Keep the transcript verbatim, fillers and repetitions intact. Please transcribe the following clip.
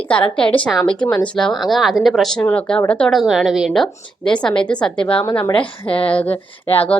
കറക്റ്റായിട്ട് ശ്യാമയ്ക്ക് മനസ്സിലാവും. അങ്ങനെ അതിന്റെ പ്രശ്നങ്ങളൊക്കെ അവിടെ തുടങ്ങുകയാണ് വീണ്ടും. ഇതേ സമയത്ത് സത്യഭാമ നമ്മുടെ രാഘവ.